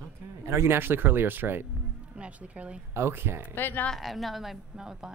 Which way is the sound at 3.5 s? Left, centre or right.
Left.